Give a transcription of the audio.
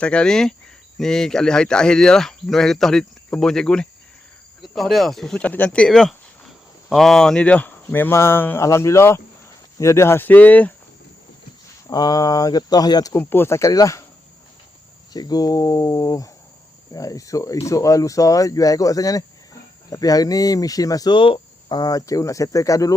Setakat ni, ni kali hari terakhir dia lah menuai getah di kebun cikgu ni. Getah dia, susu cantik-cantik dia. Ah, ni dia. Memang alhamdulillah ni dia hasil getah yang terkumpul setakat ni lah. Cikgu ya, esok esok lusa jual kot rasanya ni. Tapi hari ni mesin masuk, cikgu nak settlekan dulu.